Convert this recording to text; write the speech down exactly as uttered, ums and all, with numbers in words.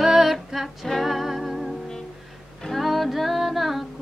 Berkaca kau dan aku.